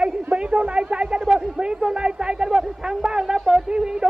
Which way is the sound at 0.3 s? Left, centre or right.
Right.